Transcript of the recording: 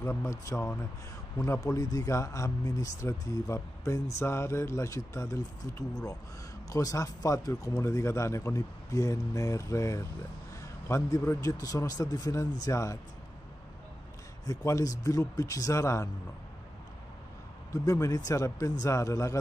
Programmazione, una politica amministrativa, pensare la città del futuro. Cosa ha fatto il Comune di Catania con il PNRR? Quanti progetti sono stati finanziati? E quali sviluppi ci saranno? Dobbiamo iniziare a pensare la